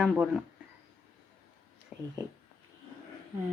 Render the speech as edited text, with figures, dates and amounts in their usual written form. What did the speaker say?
போடணும். செய்கை.